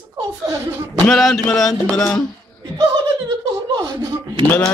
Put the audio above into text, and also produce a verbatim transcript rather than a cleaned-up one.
Kaofela. Dumelang, dumelang, dumelang. Ditloholo le ditloholwana. Dumelang.